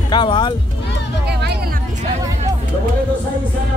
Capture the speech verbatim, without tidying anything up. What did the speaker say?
Cabal. Que bailen la pista. Los boletos ahí están.